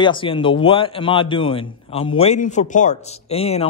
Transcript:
Haciendo? What am I doing? I'm waiting for parts and I'm